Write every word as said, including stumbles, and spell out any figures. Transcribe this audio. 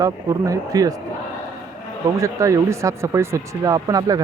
पूर्ण हे फ्री असते. बघू शकता, एवढी साफसफाई, स्वच्छता आपण आपल्या.